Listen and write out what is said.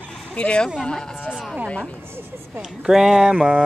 You do? Grandma. It's just Grandma. It's just Grandma. Grandma.